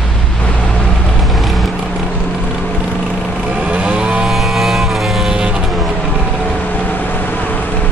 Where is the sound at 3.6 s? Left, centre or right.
Right.